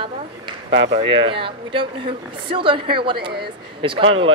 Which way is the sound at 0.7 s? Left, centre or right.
Centre.